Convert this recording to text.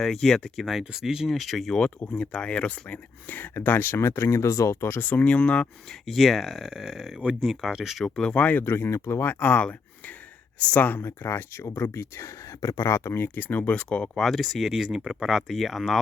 Є такі навіть дослідження, що йод угнітає рослини. Далі метронідазол теж сумнівна. Є одні кажуть, що впливає, другі не впливає, але саме краще обробіть препаратом якийсь, не обов'язково квадріс, є різні препарати, є аналоги.